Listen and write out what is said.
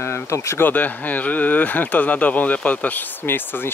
Tą przygodę tornadową, reportaż z miejsca zniszczenia.